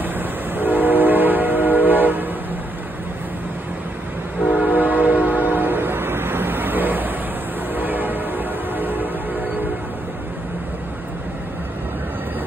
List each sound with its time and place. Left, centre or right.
0.6 s train: right
4.6 s train: right
7.7 s change ringing: right